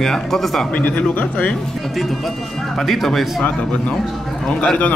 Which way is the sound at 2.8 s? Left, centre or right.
Centre.